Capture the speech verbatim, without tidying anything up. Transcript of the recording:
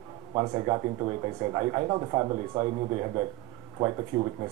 Once I got into it, I said, I, I know the family, so I knew they had like, quite a few witnesses.